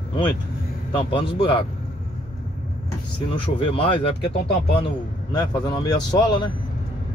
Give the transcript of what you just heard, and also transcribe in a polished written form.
Muito. Tampando os buracos. Se não chover mais, é porque estão tampando, né? Fazendo uma meia sola, né?